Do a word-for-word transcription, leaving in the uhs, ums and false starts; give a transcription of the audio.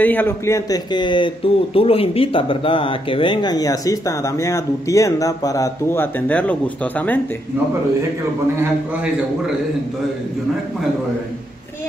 Dije a los clientes que tú, tú los invitas, ¿verdad? A que vengan y asistan también a tu tienda para tú atenderlos gustosamente. No, pero dije que lo ponen a hacer cosas y se aburre, dije, entonces yo no sé cómo es el rollo ahí. Sí.